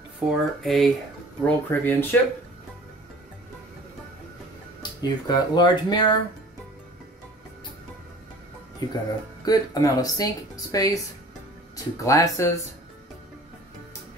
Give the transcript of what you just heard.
For a Royal Caribbean ship. You've got large mirror. You've got a good amount of sink space, two glasses.